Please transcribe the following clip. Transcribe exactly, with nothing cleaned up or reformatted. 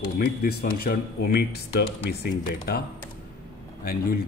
Omit, this function omits the missing data, and you will